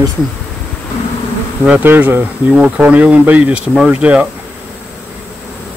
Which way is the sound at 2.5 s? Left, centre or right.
Right.